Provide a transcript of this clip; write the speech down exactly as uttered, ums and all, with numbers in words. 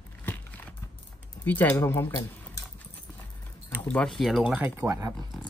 วิจัยไปพร้อมๆกัน คุณบอสเขี่ยลงแล้วใครกวาดครับ